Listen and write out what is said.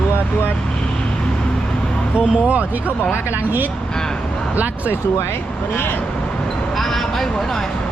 ตัว โคโมที่เขาบอกว่ากำลังฮิต รักสวยๆ ตัวนี้ ไปหัวหน่อย